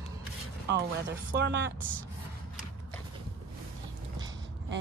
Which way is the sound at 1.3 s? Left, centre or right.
Right.